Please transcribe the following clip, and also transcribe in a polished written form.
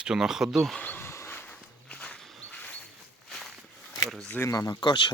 На ходу. Резина накачана.